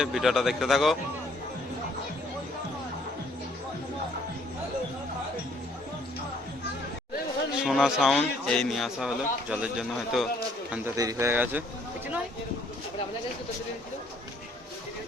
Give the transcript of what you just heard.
ভিডিওটা দেখতে থাকো। সোনা সাউন্ড এই নিয়ে আসা হলো, জলের জন্য হয়তো আনতে দেরি হয়ে গেছে।